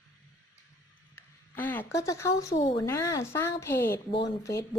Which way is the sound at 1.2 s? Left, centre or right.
Centre.